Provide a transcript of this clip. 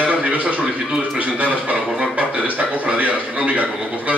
Las diversas solicitudes presentadas para formar parte de esta cofradía gastronómica como cofrade.